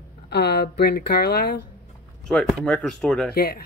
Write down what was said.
Brandi Carlile? That's right, from Record Store Day. Yeah.